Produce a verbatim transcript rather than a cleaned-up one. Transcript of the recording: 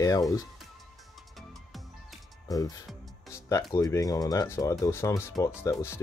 Hours of that glue being on on that side, there were some spots that were still.